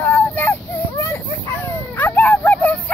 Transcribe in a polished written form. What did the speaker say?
I'm gonna put this.